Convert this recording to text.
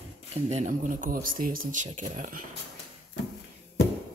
And then I'm gonna go upstairs and check it out.